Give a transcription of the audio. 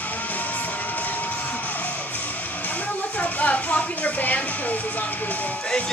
I'm gonna look up popular band poses on Google. Thank you.